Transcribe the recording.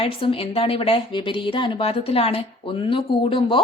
എന്താണ് ഇവിടെ? വിപരീത അനുപാതത്തിലാണ്. ഒന്ന് കൂടുമ്പോൾ